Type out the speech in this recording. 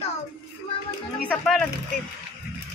Sumama na Yung isa pa,